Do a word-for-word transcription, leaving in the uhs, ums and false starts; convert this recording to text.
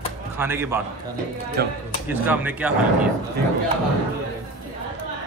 खाने के बाद चलो। किसका हमने क्या हाल किया।